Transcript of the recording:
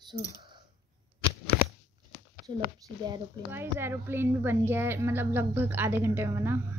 सो चलो अब सीधे aeroplane. Guys aeroplane भी बन गया है, मतलब लगभग आधे घंटे में बना।